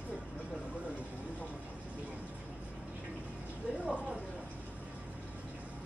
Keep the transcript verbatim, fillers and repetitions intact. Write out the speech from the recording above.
你呢個開咗啦。